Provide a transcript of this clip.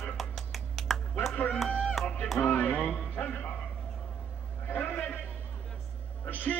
Weapons of divine temper. A helmet, a shield.